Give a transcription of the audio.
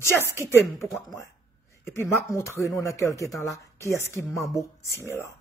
Just kite m pou kont mwen. Epi m ap montre nou nan kèlke tan la kiyès ki Manbo Similan.